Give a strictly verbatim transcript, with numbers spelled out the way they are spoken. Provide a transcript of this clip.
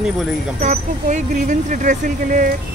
नहीं बोलेगी कंपनी। तो आपको कोई ग्रीवेंस रिड्रेसल के लिए?